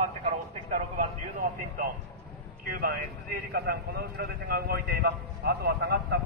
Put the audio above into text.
ってから追ってきた6番竜のワシントン、9番 SG リカちゃん、この後ろで手が動いています。あとは下がった。